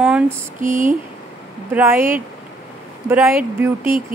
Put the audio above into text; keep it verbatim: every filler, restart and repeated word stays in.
की bright bright beauty.